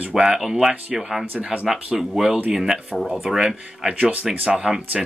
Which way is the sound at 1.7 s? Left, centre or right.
Centre.